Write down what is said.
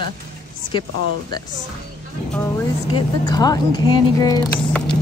Skip all of this. Always get the cotton candy grapes.